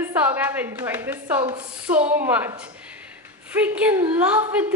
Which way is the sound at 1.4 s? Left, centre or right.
Centre.